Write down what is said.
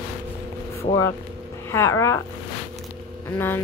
For a Patrat. And then